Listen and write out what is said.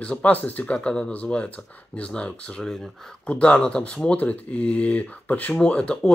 Безопасности, как она называется, не знаю, к сожалению, куда она там смотрит и почему это.